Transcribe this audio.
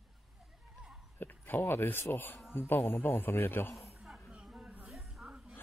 Ett paradis för barn och barnfamiljer.